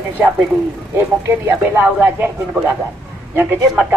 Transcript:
Indonesia PDI. Mungkin jak bela ureueng Aceh, sini peugah kan. Nyang keujeuet maka